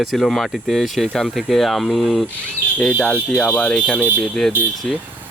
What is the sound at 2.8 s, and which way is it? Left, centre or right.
Speech, left.